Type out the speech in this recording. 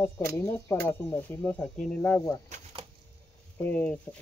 Los colinos para sumergirlos aquí en el agua. Pues.